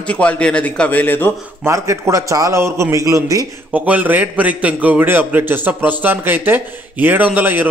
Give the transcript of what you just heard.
మంచి క్వాలిటీ అనేది ఇంకా వేయలేదు. మార్కెట్ కూడా చాలా వరకు మిగిలింది. ఒకవేళ రేట్ పెరిగితే ఇంకో వీడియో అప్డేట్ చేస్తా. ప్రస్తుతానికైతే 720.